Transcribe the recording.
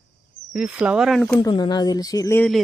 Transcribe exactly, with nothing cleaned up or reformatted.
ఇవి ఫ్లవర్ అనుకుంటున్నా నాకు తెలిసి. లేదు లేదు.